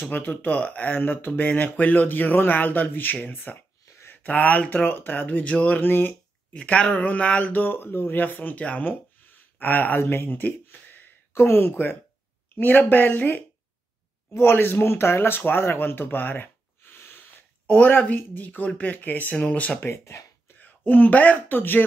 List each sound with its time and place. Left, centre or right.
0.2 s speech: left
5.8 s speech: left
6.5 s speech: left
7.6 s speech: left
19.8 s speech: left
20.5 s speech: left